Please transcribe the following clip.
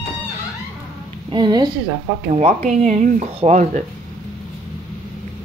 And this is a fucking walking in closet.